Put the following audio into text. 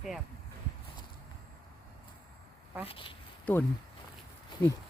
แซ่บ ไป ต้น นี่